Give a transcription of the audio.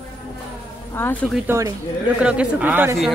Ah, suscriptores. Yo creo que suscriptores son.